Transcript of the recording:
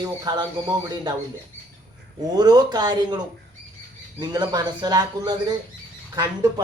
കളങ്കമോ ഇവിടെ ഉണ്ടാവില്ല. ഓരോ കാര്യങ്ങളും നിങ്ങൾ മനസ്സിലാക്കുന്നതിന് കണ്ടു.